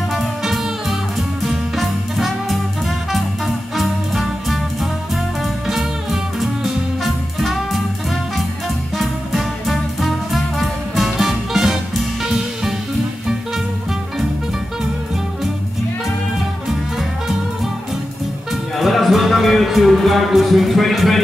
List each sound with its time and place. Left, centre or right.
0.1 s music: centre
1.4 s swing music: centre
3.1 s music: centre
6.4 s music: centre
8.9 s music: centre
18.8 s music: centre